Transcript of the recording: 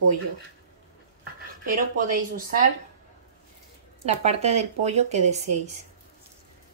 Pollo, pero podéis usar la parte del pollo que deseéis.